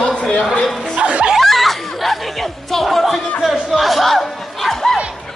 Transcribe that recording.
Og tre for litt. Taperen fikk en T-skjorte.